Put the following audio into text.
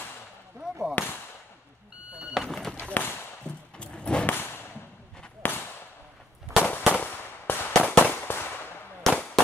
Stand by.